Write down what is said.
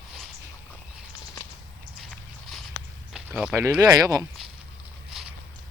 ก็ไปเรื่อยๆครับผม